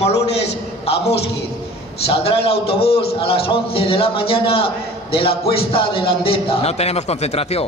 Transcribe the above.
Lunes a Muskiz. Saldrá el autobús a las 11 de la mañana de la Cuesta de Landeta. No tenemos concentración.